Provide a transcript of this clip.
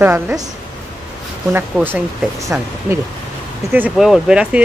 Mostrarles una cosa interesante. Mire, es que se puede volver así.